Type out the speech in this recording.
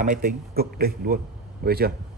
Máy tính cực đỉnh luôn, được chưa?